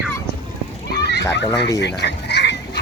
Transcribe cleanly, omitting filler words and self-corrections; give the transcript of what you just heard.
อากาศกำลังดีนะครับ